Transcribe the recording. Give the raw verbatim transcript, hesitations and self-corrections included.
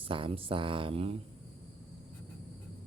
สามสาม